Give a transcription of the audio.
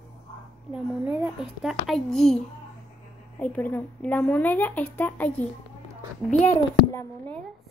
La moneda está allí. Ay, perdón. La moneda está allí. ¿Vieron la moneda?